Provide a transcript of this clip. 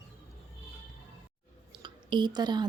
ಈ ಥರ.